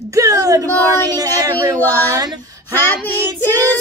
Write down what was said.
Good morning, everyone. Happy